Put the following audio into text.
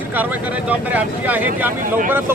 कारवाई करायची जबाबदारी आमची आहे, ती आम्ही लवकरात.